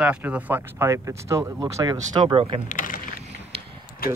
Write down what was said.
After the Flexpipe, it looks like it was still broken. Goes